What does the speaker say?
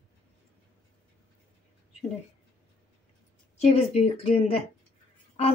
Şöyle ceviz büyüklüğünde.